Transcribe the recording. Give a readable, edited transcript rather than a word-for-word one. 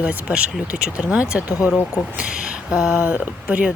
21 лютого 2014 року. Період.